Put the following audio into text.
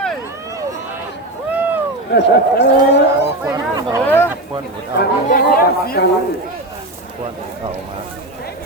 โอ้ ควานอุดเอานะครับ ควานอุดเอา ควานอุดเอามา